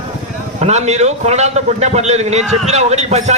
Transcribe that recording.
అన్నా మీరు కొనడాలతో కొట్టినా పర్లేదు, నేను చెప్పిన ఒకటికి 10 సార్లు.